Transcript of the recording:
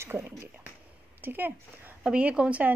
करेंगे, ठीक है। अब ये कौन सा?